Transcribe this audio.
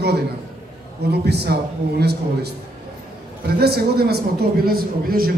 Godina od upisa u UNESCO listu. Pre 10 godina smo to obilježili.